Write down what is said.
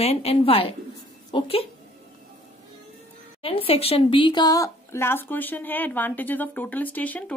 When and why. Okay, and section B का last question है advantages of total station.